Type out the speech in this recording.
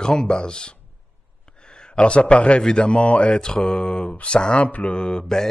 Grande base. Alors ça paraît évidemment être simple, bête.